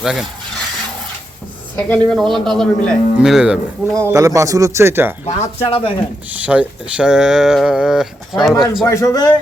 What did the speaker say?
রাখেন। Second even ওলানটা যাবে মিলে। মিলে যাবে। কোনো তাহলে বাছুর হচ্ছে এটা। বাচ্চাটা দেখেন। 6 মাস বয়স হবে।